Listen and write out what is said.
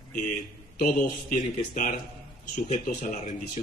Todos tienen que estar sujetos a la rendición.